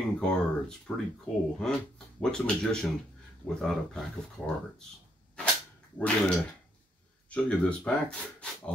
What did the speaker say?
Cards. Pretty cool, huh? What's a magician without a pack of cards? We're going to show you this pack.